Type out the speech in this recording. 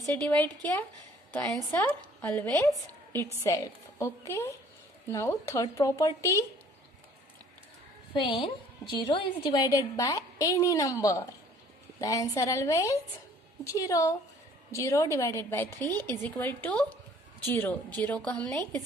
से divide किया तो answer always itself. Okay, now third property, when 0 is divided by any number, the answer always 0. 0 divided by 3 is equal to 0. 0 को हमने किस